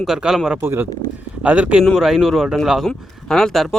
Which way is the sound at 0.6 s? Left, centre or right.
Right.